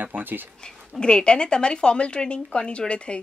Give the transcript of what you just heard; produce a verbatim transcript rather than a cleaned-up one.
પહોંચી છે. ગ્રેટ. અને તમારી ફોર્મલ ટ્રેનિંગ કોની જોડે થઈ?